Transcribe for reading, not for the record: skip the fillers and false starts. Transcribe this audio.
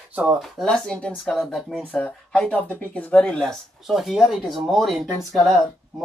So less intense color, that means height of the peak is very less. So here it is more intense color.